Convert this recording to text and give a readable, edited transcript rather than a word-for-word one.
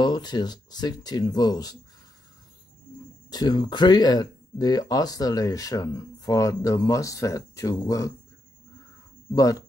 Voltage 16 volts to create the oscillation for the MOSFET to work. But